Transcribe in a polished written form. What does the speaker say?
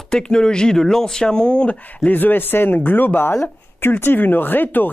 Technologie de l'ancien monde, les ESN globales cultivent une rhétorique.